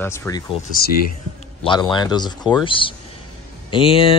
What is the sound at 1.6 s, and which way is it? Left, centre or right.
Speech, centre.